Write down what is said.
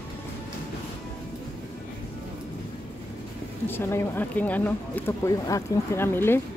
Sana yung aking ano, ito po yung aking pinamili.